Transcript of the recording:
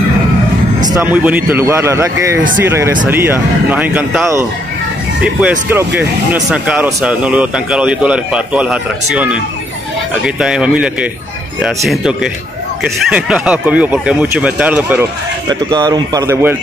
Está muy bonito el lugar, la verdad que sí regresaría, nos ha encantado. Y pues creo que no es tan caro, o sea, no lo veo tan caro, $10 para todas las atracciones. Aquí está mi familia que ya siento que se ha enojado conmigo porque mucho me tardo, pero me ha tocado dar un par de vueltas.